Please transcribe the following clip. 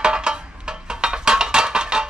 (no speech)